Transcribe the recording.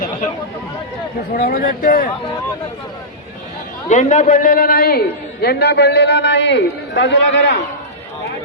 झेंडा पडलेला नाही, झेंडा पडलेला नाही, बाजूला करा.